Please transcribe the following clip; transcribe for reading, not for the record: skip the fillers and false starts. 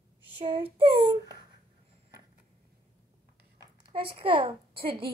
Sure thing. Let's go to the